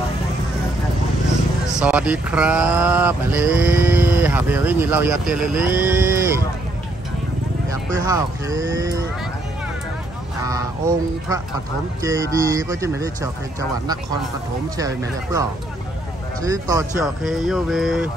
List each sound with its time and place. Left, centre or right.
1.7 s speech: centre
7.7 s speech: centre
12.0 s speech: centre
16.4 s speech: centre